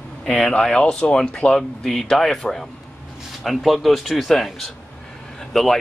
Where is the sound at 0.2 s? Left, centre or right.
Centre.